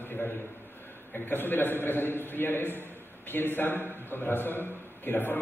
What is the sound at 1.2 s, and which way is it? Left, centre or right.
A man's voice, left.